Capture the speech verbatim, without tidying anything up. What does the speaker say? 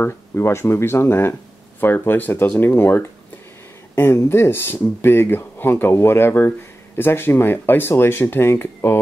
We watch movies on that. Fireplace that doesn't even work. And this big hunk of whatever is actually my isolation tank.